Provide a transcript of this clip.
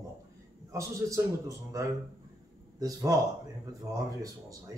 En as ons dit sing, moet ons onthou, dis waar en dit moet waar wees vir ons. Hy